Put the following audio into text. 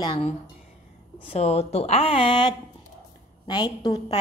Lang. So, to add, night 2.